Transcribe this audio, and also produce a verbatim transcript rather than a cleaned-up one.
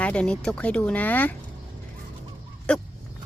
เดี๋ยวนี้จุกให้ดูนะ อึ๊บ